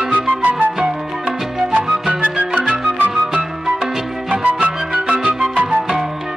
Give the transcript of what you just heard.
(no speech)